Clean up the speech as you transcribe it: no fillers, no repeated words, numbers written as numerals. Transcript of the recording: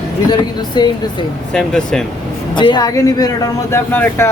ভিতরে কিন্তু same to same. Same to same. যে আগে নিবেন ওটার মধ্যে আপনার একটা।